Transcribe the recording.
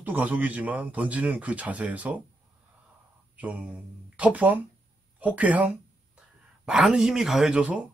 가속이지만 던지는 그 자세에서 좀 터프함, 호쾌함, 많은 힘이 가해져서.